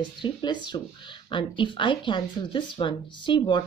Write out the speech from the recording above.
3 plus 2. And if I cancel this one, see what